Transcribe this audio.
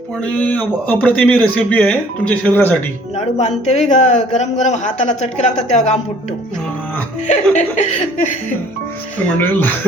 पण ही अप्रतिम रेसिपी आहे तुमच्या शरीरासाठी. लाडू बांधते वेळी गरम गरम हाताला चटके लागतात तेव्हा घाम फुटतो. तर मंडळी.